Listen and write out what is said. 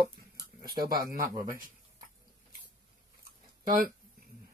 It's still better than that rubbish. So,